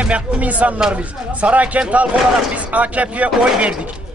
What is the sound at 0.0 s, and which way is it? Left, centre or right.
A man's voice, right.